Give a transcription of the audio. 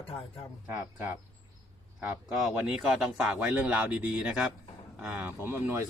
ถ่ายทำ ครับครับ ครับก็วันนี้ก็ต้องฝากไว้เรื่องราวดีๆนะครับ ผมอำนวย